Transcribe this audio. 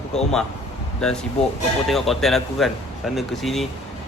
Aku kat rumah dan sibuk. Kau pun tengok konten aku kan, sana ke sini.